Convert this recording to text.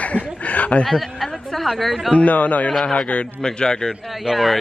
I look so haggard. No, no, you're not haggard, McJaggard. Don't worry.